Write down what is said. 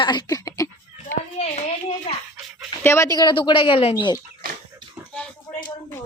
तेव्हा तिकडे तुकडे गेले नाही.